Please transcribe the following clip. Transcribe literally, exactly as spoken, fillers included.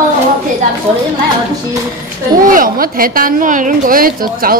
Ui, mà thế tan nó nó có走走。